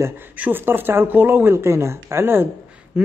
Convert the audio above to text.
شوف الطرف تاع الكولا وين لقيناه. علاه؟